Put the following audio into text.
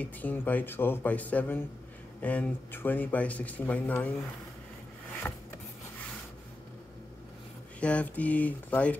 18 by 12 by 7 and 20 by 16 by 9. We have the live.